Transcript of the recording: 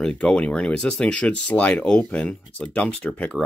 Really go anywhere. Anyways, this thing should slide open. It's a dumpster picker.